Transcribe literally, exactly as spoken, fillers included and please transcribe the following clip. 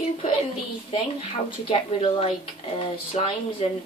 You put in the thing how to get rid of like uh, slimes and